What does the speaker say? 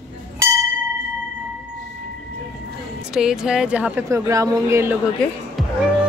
Stage है जहाँ पे प्रोग्राम होंगे इन लोगों के।